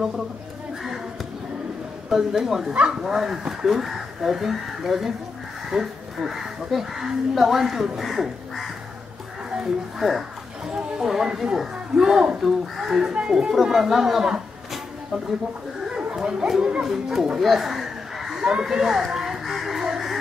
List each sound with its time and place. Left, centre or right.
2.0 s a man's voice: centre
9.9 s speech: centre
12.4 s speech: centre
13.1 s speech: right
13.5 s speech: centre
15.9 s speech: centre
18.4 s speech: centre
18.7 s music: centre